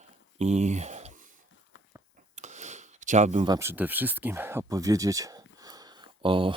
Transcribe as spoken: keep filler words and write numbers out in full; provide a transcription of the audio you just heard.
I chciałbym Wam przede wszystkim opowiedzieć o